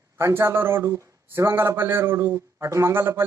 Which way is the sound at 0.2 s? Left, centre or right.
Right.